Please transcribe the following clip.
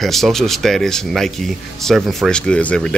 Social status, Nike, serving fresh goods every day.